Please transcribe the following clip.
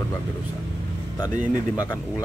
Berbagai rusak. Tadi ini dimakan ular.